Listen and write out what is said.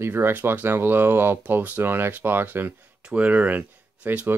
Leave your Xbox down below. I'll post it on Xbox and Twitter and Facebook.